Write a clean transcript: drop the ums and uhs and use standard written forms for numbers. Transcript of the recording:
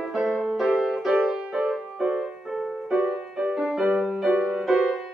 (no speech)